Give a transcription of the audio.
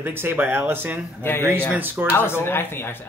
Big save by Alisson. Griezmann scores a goal. I think